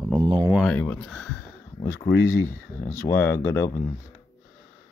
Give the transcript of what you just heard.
I don't know why, but it was crazy. That's why I got up and.